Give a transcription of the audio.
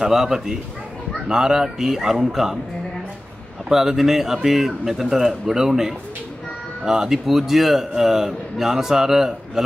සභාපති NARA T අරුන්කාන්ත්. අප අද දිනේ අපි මෙතනට ගොඩ වුණේ අධිපූජ්‍ය ඥානසාර.